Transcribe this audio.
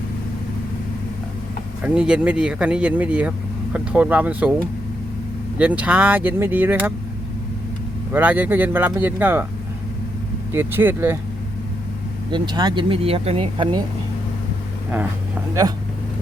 อันนี้เย็นไม่ดีครับคันนี้เย็นไม่ดีครับ control วาล์วมันสูง เย็นช้าเย็นไม่ดีด้วยครับ เวลาเย็นก็เย็นเวลาไม่เย็นก็ จืดชืดเลย เย็นช้าเย็นไม่ดีครับตัวนี้คันนี้ เดี๋ยว